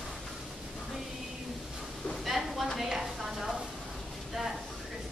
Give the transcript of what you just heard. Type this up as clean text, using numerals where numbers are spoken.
Then one day I found out that Chris.